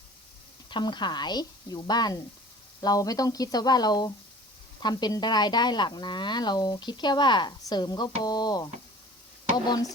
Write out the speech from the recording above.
ทำขายอยู่บ้าน เราไม่ต้องคิดซะว่าเรา ทำเป็นรายได้หลักนะ เราคิดแค่ว่าเสริมก็พอ เพราะบอน